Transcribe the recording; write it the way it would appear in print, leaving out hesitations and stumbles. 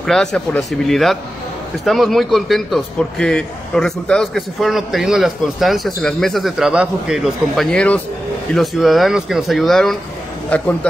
Democracia, por la civilidad. Estamos muy contentos porque los resultados que se fueron obteniendo en las constancias, en las mesas de trabajo que los compañeros y los ciudadanos que nos ayudaron a